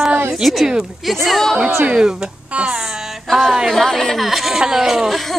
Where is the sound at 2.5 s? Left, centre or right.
Right.